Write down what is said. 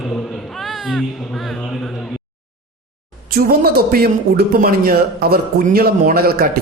ഈ നമ്മുടെ നാടിന് നൽകി. ചുവന്ന തൊപ്പിയും ഉടുപ്പുമണിഞ്ഞ് അവർ കുഞ്ഞിളം മോണകൾ കാട്ടി.